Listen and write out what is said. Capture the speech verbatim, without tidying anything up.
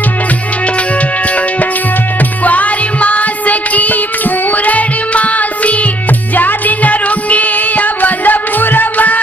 क्वार मास की पूर्ण मासी, जा दिन रुके अवधपुर।